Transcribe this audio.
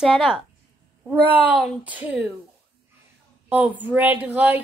Set up. Round 2 of Red Light.